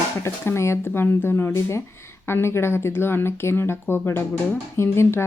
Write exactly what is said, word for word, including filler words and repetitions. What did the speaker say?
ಪಟಕ್ಕನ ಎದ್ದು ಬಂದು ನೋಡಿದೆ, ಅನ್ನಕ್ಕೆ ಇಡಕತ್ತಿದ್ಲು. ಅನ್ನಕ್ಕೆ ಏನು ಇಡಕ್ಕೆ ಹೋಗಬೇಡ ಬಿಡು, ಹಿಂದಿನ.